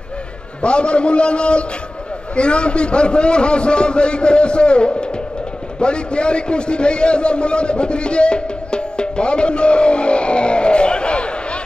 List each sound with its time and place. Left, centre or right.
0.6 s a man's voice: left